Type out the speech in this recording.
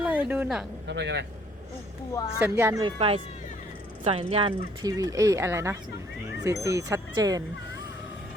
อะไรดูหนัง ทำอะไรกันนะ กลัว สัญญาณ Wi-Fi สัญญาณทีวีเอยอะไรนะ 4G ชัดเจน